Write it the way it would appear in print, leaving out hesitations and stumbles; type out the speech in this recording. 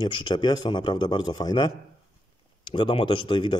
Nie przyczepię, są naprawdę bardzo fajne. Wiadomo, też tutaj widać.